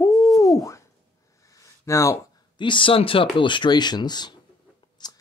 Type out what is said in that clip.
Woo! Now, these Suntup illustrations,